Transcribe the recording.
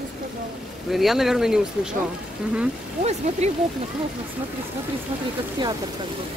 Блин, я, наверное, не услышала. Угу. Ой, смотри в окнах, смотри, смотри, смотри, как театр как бы.